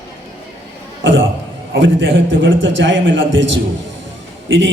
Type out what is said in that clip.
അതാ അവന്റെ ദേഹത്ത് വെളുത്ത ചായമെല്ലാം തേച്ചു. ഇനി.